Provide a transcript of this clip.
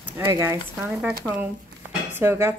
All right, guys, finally back home. So I got